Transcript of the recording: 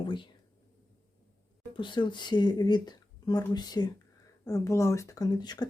В посилці від Марусі була ось така ниточка.